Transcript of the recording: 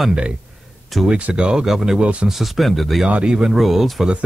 Monday. 2 weeks ago, Governor Wilson suspended the odd-even rules for the